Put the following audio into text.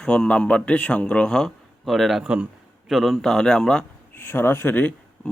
Phone নাম্বারটি সংগ্রহ করে রাখুন। চলুন তাহলে আমরা সরাসরি।